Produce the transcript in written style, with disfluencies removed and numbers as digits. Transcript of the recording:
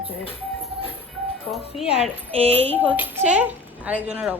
Coffee, আর এই হচ্ছে আরেকজনের।